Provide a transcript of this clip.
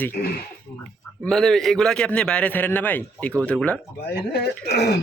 মানে এগুলা কি আপনি বাইরে ছাড়েন না ভাই, এই কবুতরগুলা? বাইরে।